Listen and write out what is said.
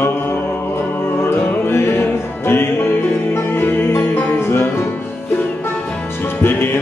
Garden with Jesus. She's picking.